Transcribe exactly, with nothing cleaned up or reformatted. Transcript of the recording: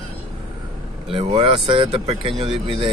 Le voy a hacer este pequeño video.